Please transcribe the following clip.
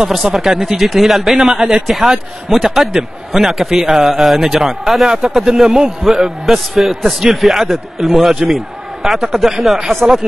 0-0 كانت نتيجة الهلال، بينما الاتحاد متقدم هناك في نجران. أنا أعتقد أنه مو بس في التسجيل في عدد المهاجمين، أعتقد إحنا حصلتنا.